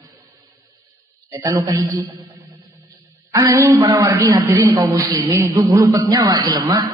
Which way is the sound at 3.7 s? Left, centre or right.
Right.